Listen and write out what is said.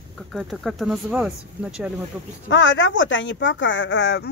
Какая-то как-то называлась, вначале мы пропустили. А, да вот они пока.